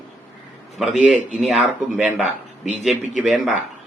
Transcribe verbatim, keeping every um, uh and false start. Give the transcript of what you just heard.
സ്മൃതിയെ ഇനി ആർക്കും വേണ്ട, ബി ജെ പിക്ക് വേണ്ട.